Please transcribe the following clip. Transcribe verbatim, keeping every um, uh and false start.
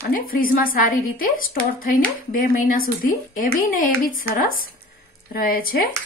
અને ફ્રીજમાં સારી રીતે સ્ટોર થઈને બે મહિના સુધી એવી ને એવી જ સરસ રહે છે.